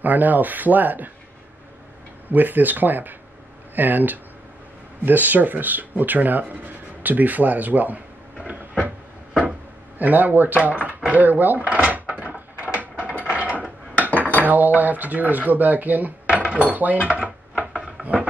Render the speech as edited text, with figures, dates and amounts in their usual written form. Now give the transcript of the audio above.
Are now flat with this clamp, and this surface will turn out to be flat as well. And that worked out very well. Now all I have to do is go back in with a plane.